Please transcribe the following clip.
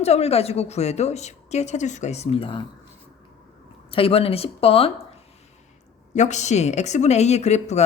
점을 가지고 구해도 쉽게 찾을 수가 있습니다. 자, 이번에는 10번. 역시 x분의 a의 그래프가.